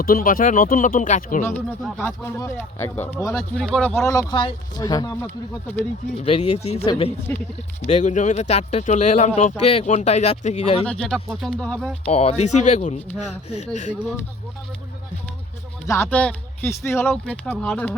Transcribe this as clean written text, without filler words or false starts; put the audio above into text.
নতুন বছরে নতুন নতুন কাজ করবো। নতুন নতুন কাজ করবো। একদম। বলে চুরি করে বড় লোক হয়, ওই জন্য আমরা চুরি করতে বেরিয়েছি। বেরিয়েছি, সে বেগুন জমিতে চারটে চলে এলাম টপকে, কোনটায় যাচ্ছে কি জানি। আমাদের যেটা পছন্দ হবে। ও দিশি বেগুন। হ্যাঁ, সেটাই দেখবো, যাতে খিস্তি হলেও পেটটা ভালো।